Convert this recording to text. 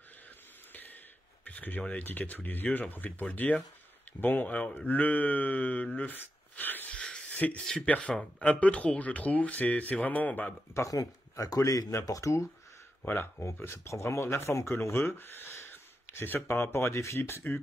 Puisque j'ai l'étiquette sous les yeux, j'en profite pour le dire. Bon, alors, c'est super fin. Un peu trop, je trouve. C'est vraiment, bah, par contre, à coller n'importe où. Voilà, ça prend vraiment la forme que l'on veut. C'est sûr que par rapport à des Philips Hue.